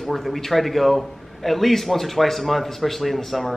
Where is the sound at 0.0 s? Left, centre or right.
Centre.